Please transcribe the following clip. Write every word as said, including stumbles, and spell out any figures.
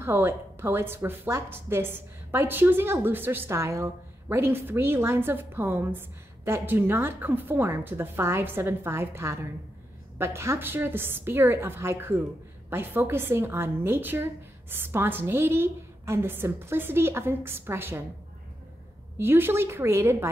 Poet, poets reflect this by choosing a looser style, writing three lines of poems that do not conform to the five seven five pattern, but capture the spirit of haiku by focusing on nature, spontaneity, and the simplicity of expression. Usually created by